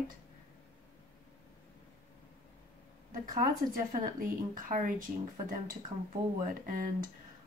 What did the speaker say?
The cards are definitely encouraging for them to come forward, and